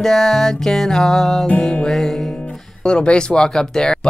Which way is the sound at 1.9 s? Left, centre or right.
Centre.